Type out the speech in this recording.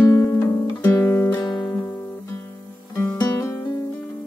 (no speech)